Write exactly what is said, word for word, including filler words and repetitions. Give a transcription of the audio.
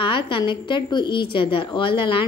Are connected to each other. All the land.